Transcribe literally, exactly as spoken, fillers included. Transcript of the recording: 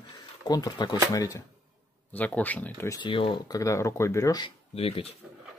Контур такой, смотрите, закошенный. То есть ее, когда рукой берешь, двигать,